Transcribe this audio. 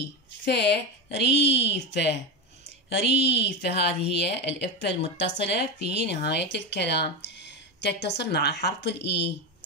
ف ريفة، ريفة. هذه هي الإفة المتصلة في نهاية الكلام، تتصل مع حرف الإي.